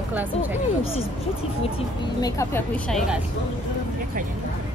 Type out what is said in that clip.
Class. Oh, she's pretty futhi makeup yakho ishaye kahle. Yakhanya.